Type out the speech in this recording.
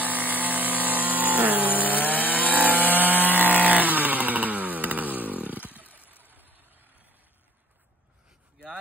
Got